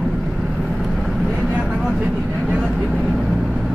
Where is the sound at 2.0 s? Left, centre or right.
Centre.